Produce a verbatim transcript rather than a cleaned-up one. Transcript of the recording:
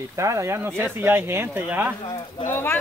Ya no sé si hay gente ya. No va.